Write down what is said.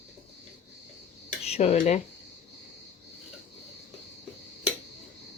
Şöyle.